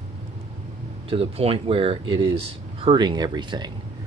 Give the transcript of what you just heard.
to the point where it is hurting everything.